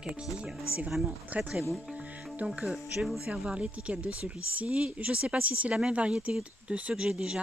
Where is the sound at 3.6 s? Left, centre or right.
Right.